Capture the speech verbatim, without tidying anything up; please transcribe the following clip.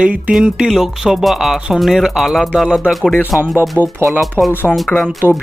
এই তিনটি লোকসভা আসনের আলাদা আলাদা করে সম্ভাব্য ফলাফল সংক্রান্ত।